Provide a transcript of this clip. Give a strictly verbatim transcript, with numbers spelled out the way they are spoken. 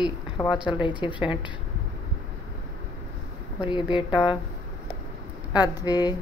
हवा चल रही थी फ्रेंड। और ये बेटा अद्वे।